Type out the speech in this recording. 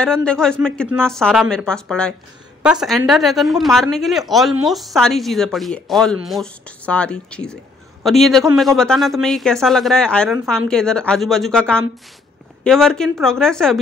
Iron देखो इसमें कितना सारा मेरे पास पड़ा है। बस एंडर ड्रैगन को मारने के लिए ऑलमोस्ट सारी चीज़ें पड़ी है, ऑलमोस्ट सारी चीज़ें। और ये देखो, मेरे को बताना तुम्हें ये कैसा लग रहा है आयरन फार्म के इधर आजू बाजू का काम। ये work in progress है अभी।